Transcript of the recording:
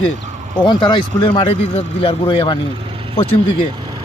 ওখান তারা স্কুলের মাঠে দিলার গুড়াইয়া পানি পশ্চিম দিকে।